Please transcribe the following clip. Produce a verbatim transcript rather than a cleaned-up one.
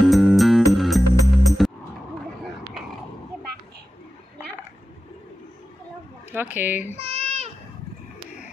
Get back. Yeah. Okay.